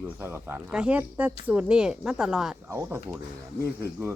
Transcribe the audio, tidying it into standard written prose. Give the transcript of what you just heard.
อยู่ซอยข้าวสาร ก็เฮ็ดแต่สูตรนี่มาตลอด เอาแต่สูตรนี่แหละมีถืออยู่